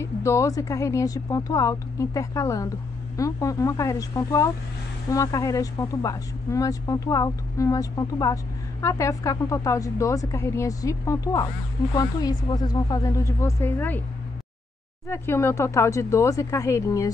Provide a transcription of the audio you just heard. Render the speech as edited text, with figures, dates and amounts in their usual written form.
12 carreirinhas de ponto alto, intercalando uma carreira de ponto alto, uma carreira de ponto baixo, uma de ponto alto, uma de ponto baixo, até eu ficar com um total de 12 carreirinhas de ponto alto. Enquanto isso, vocês vão fazendo o de vocês aí. Fiz aqui o meu total de 12 carreirinhas.